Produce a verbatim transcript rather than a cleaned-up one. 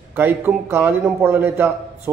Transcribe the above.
കൈക്കും കാലിനും പൊള്ളലേറ്റ.